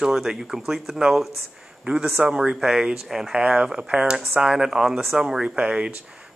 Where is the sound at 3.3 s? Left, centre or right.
Centre.